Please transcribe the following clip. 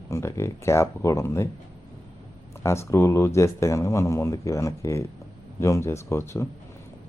ఉంటకి cap కూడా ఉంది. ఆ స్క్రూ లూజ్ చేస్తే కనుక మనం ముందుకి వెనక్కి జూమ్ చేసుకోవచ్చు.